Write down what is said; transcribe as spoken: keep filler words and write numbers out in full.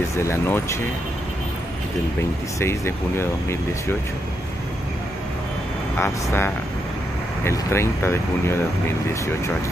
Desde la noche del veintiséis de junio de dos mil dieciocho hasta el treinta de junio de dos mil dieciocho.